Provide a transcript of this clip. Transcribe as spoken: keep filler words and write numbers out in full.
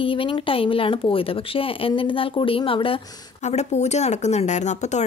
Evening ടൈമിലാണ് പോയത്. പക്ഷേ എന്നിരുന്നാൽ കൂടിയും അവിടെ അവിടെ പൂജ നടക്കുന്നുണ്ടായിരുന്നു. അപ്പോൾ.